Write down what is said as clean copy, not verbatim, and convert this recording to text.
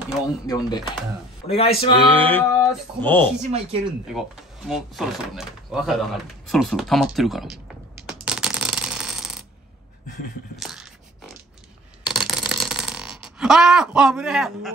4、4で。お願いします。この木島いけるんだよ。もうそろそろね。わかるわかる。そろそろ溜まってるから。ああ、危ねえ。